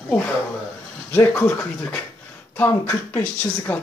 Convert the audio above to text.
Uf, rekor kırdık. Tam 45 çizik.